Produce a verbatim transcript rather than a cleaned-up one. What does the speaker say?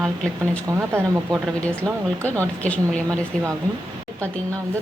All click பண்ணி வச்சுக்கோங்க. அப்போ நம்ம போடுற வீடியோஸ்லாம் உங்களுக்கு நோட்டிஃபிகேஷன் மூலியமாக ரிசீவ் ஆகும். பார்த்திங்கன்னா வந்து.